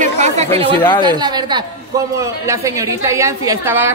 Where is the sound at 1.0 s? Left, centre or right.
Centre.